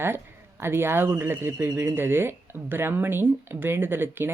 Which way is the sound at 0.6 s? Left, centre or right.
Right.